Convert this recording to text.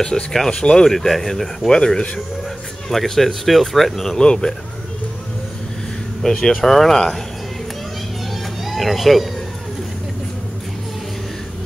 It's kind of slow today, and the weather is, like I said, it's still threatening a little bit. But it's just her and I and her soap.